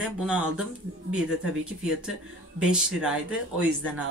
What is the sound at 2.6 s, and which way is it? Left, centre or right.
Speech, centre.